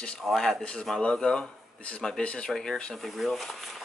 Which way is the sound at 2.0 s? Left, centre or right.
Centre.